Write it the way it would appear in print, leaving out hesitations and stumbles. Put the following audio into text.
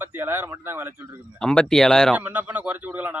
57,000 மட்டும் தான் விலை சொல்லிருக்குங்க. 57,000. முன்ன பண்ண குறைச்சி கொடுக்கலாம்.